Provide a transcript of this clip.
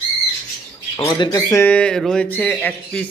আমাদের কাছে রয়েছে এক পিস।